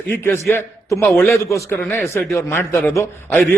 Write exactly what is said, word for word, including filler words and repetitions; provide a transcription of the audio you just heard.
ಈ ಕೇಸ್ಗೆ ತುಂಬಾ ಒಳ್ಳೇದಕ್ಕೋಸ್ಕರನೇ S I T ಅವ್ರು ಮಾಡ್ತಾ ಇರೋದು. ಐ.